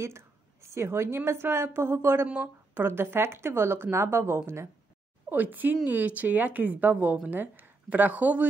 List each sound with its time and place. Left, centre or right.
0.0 s a woman's voice: right
2.2 s speech: right
5.3 s a woman's voice: right